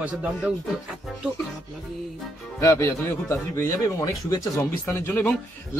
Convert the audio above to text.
পয়সার দামটা উঠতো, এত খারাপ লাগে। হ্যাঁ পেয়ে যাবে, তুমি খুব তাড়াতাড়ি পেয়ে যাবে। এবং অনেক শুভেচ্ছা জম্বিস্তানের জন্য এবং।